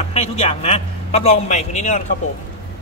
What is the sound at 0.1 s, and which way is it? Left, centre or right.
A man's voice, centre.